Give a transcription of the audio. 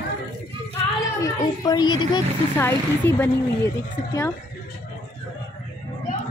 ऊपर ये देखो एक सोसाइटी सी बनी हुई है, देख सकते हैं आप।